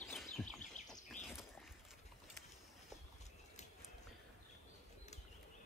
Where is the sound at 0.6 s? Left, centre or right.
Left.